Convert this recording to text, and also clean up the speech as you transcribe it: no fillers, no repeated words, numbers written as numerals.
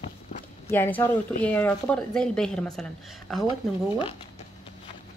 يعني سعره يعتبر زي الباهر مثلا اهوت من جوه.